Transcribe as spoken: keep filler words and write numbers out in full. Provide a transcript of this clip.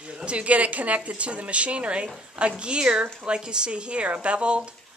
to get it connected to the machinery. A gear, like you see here, a beveled